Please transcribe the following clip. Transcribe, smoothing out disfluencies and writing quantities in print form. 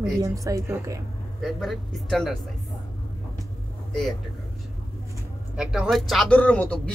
Medium size, ওকে, একবারে standard size. এই একটা কালার, একটা হয় চাদরের মতো।